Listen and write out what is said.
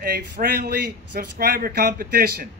A friendly subscriber competition.